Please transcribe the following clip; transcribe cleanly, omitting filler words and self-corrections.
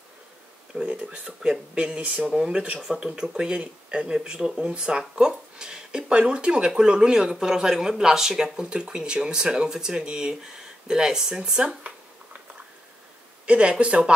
Lo vedete, questo qui è bellissimo come ombretto, ci ho fatto un trucco ieri e mi è piaciuto un sacco. E poi l'ultimo, che è quello l'unico che potrò usare come blush, che è appunto il 15 che ho messo nella confezione della Essence. Ed è, questo è opaco.